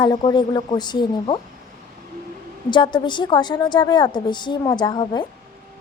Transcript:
ভালো করে এগুলো কষিয়ে নেব। যত বেশি কষানো যাবে অত বেশি মজা হবে।